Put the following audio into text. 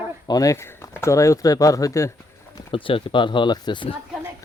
অনেক চড়াই উতরাই পার হইতে হচ্ছে আর কি, পার হওয়া লাগতেছে।